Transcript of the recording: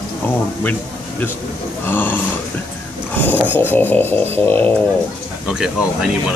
Oh, wait, just. Oh. Okay, oh, I need one.